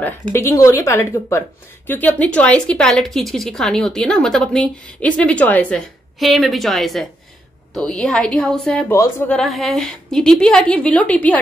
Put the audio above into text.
Digging हो रही है पैलेट के ऊपर, क्योंकि अपनी चॉइस की पैलेट खींच खींच के खानी होती है ना, मतलब अपनी इसमें भी चॉइस है, हे में भी चॉइस है। तो ये हाइडी हाउस है, बॉल्स वगैरह है, ये टीपी हट, ये विलो टीपी हट।